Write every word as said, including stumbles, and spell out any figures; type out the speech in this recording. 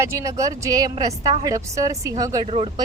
शिवाजीनगर, जे एम रस्ता, हडपसर, सिंहगड रोड.